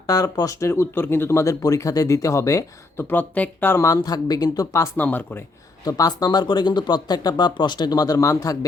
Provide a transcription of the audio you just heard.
প্রশ্নের উত্তর কিন্তু তোমাদের পরীক্ষাতে দিতে হবে। তো প্রত্যেকটার মান থাকবে কিন্তু 5 নাম্বার করে। তো 5 নাম্বার করে কিন্তু প্রত্যেকটা প্রশ্নে তোমাদের মান থাকবে।